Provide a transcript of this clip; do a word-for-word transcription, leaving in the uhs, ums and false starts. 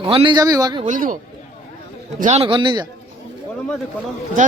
ঘর নিয়ে যাবি? ওকে বলে দিব, যা না, ঘর নিয়ে যা, যা।